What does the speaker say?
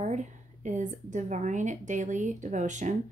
Is Divine Daily Devotion.